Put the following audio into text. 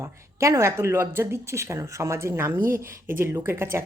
কেন এত লজ্জা দিচ্ছিস কেন সমাজে নামিয়ে? এই যে লোকের কাছে।